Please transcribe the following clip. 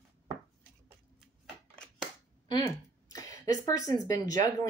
This person's been juggling.